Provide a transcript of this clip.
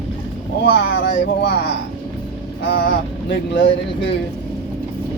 เพราะว่าอะไรเพราะว่า หนึ่งเลยนั่นก็คือ